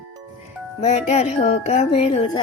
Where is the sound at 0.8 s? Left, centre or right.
Left.